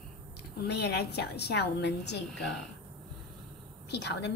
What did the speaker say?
我们也来搅一下我们这个屁桃的。